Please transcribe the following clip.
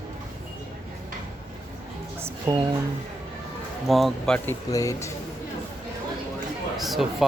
Spoon, mug, বাটি, plate, sofa.